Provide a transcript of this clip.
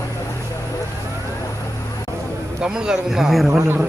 தமிழ்காரங்க தான். വേറെ വല്ല.